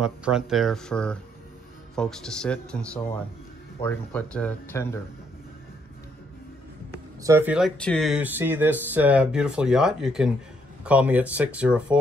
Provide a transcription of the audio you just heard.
Up front there for folks to sit and so on, or even put a tender. So if you'd like to see this beautiful yacht, you can call me at 604.